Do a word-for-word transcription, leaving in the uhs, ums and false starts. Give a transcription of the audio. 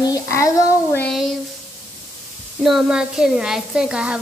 As always. No, I'm not kidding. I think I have.